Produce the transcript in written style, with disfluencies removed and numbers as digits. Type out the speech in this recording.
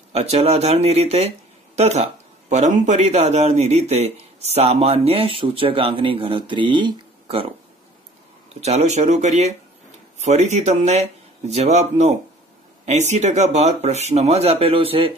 અચલ આધારની રીતે તથા પરંપરિત આધારની રીતે સામાન્ય સૂચકાંકની ગણતરી કરો. તો ચાલો શરૂ કરીએ. ફરીથી તમને જવાબનો 80% ભાગ પ્રશ્નમાં જ આપેલો છે.